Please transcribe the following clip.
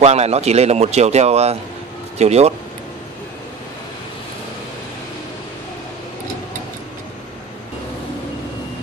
Quang này nó chỉ lên là một chiều theo chiều diode.